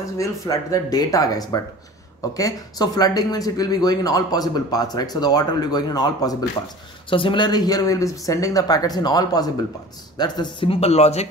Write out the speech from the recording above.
We will flood the data, guys, but okay, so flooding means it will be going in all possible paths, right? So the water will be going in all possible paths. So similarly here we will be sending the packets in all possible paths. That's the simple logic.